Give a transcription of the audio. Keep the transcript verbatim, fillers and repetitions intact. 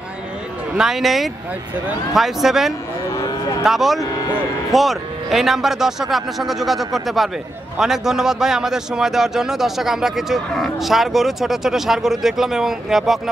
Nine eight five seven double four এই নাম্বারে দর্শকরা আপনার সঙ্গে যোগাযোগ করতে পারবে। অনেক ধন্যবাদ ভাই আমাদের সময় দেওয়ার জন্য। দর্শক, আমরা কিছু ষাঁড় গরু, ছোট ছোট ষাঁড় গরু দেখলাম এবং বকনা।